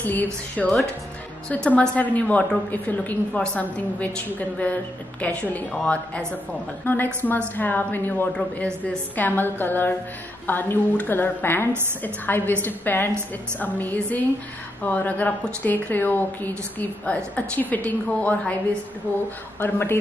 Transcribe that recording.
Sleeves shirt. So it's a must have in your wardrobe if you're looking for something which you can wear it casually or as a formal. Now next must have in your wardrobe is this camel color nude color pants. It's high waisted pants. It's amazing. और अगर आप कुछ देख रहे हो कि जिसकी अच्छी फिटिंग हो और हाई वेस्ट हो और मटेरियल।